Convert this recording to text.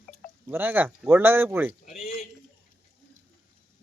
बरं आहे का? गोड लागली पोळी?